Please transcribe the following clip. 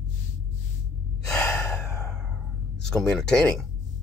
It's going to be entertaining.